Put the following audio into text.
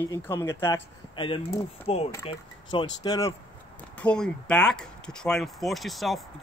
Incoming attacks and then move forward, okay? So instead of pulling back to try and force yourself